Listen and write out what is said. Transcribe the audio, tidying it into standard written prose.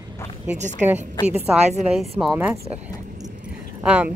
He's just going to be the size of a small Mastiff.